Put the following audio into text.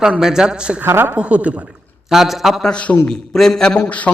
মেজাজ খারাপ হতে পারে। আজ আপনার সঙ্গী প্রেম এবং